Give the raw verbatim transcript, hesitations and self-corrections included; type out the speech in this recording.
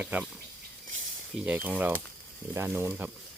ครับ พี่ใหญ่ของเราอยู่ด้านนู้นครับ